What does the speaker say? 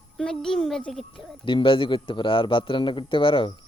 আমি ডিম ভাজি করতে পারি। ডিম ভাজি করতে পারো। আর ভাত রান্না করতে পারো?